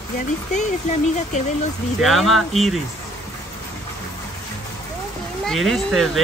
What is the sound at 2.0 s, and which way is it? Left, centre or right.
Speech, centre.